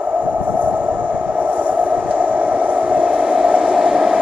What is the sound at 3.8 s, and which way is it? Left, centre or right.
Train, right.